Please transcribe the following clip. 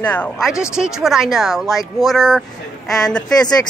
No, I just teach what I know, like water and the physics.